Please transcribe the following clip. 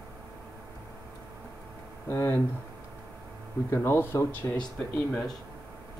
And we can also change the image.